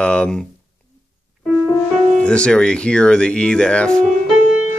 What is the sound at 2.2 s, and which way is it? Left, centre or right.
Speech, left.